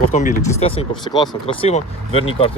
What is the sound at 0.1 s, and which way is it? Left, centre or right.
Speech, centre.